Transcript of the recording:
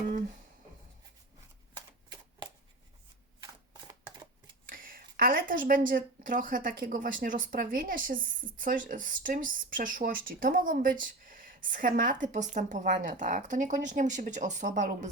Ale też będzie trochę takiego właśnie rozprawienia się z czymś z przeszłości. To mogą być schematy postępowania, tak? To niekoniecznie musi być osoba lub